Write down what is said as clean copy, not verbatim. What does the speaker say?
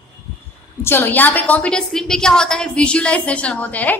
चलो यहाँ पे कंप्यूटर स्क्रीन पे क्या होता है, विजुअलाइजेशन होता है, राइट।